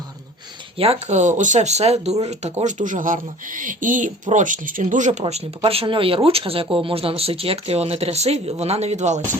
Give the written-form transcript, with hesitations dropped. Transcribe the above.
Гарно. Як оце все дуже, також дуже гарно. І прочність, він дуже прочний. По-перше, в нього є ручка, за якою можна носити, як ти його не тряси, вона не відвалиться.